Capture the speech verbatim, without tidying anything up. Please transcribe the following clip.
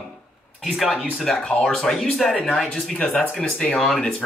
He's gotten used to that collar, so I use that at night just because that's gonna stay on and it's very